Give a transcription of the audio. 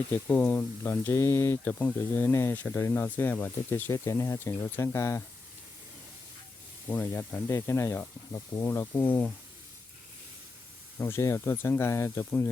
Ces kuj los ntsib cov phooj cov ywg nej sawv daws li no xwb, vam thiab cia siab tias nej haj tseem yuav txhawb nqa kuv los yav tom ntej thiab na yom. Los kuv los kuj zoo siab yuav tuaj txhawb nqa cov phooj ywg.